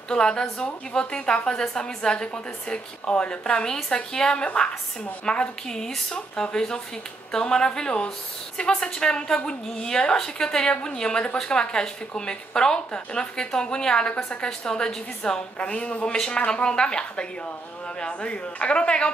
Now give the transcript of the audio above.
Do lado azul e vou tentar fazer essa amizade acontecer aqui. Olha, pra mim isso aqui é meu máximo. Mais do que isso, talvez não fique tão maravilhoso. Se você tiver muita agonia, eu acho que eu teria agonia, mas depois que a maquiagem ficou meio que pronta, eu não fiquei tão agoniada com essa questão da divisão. Pra mim, não vou mexer mais não pra não dar merda aí, ó. Não dar merda aí, ó. Agora eu vou pegar um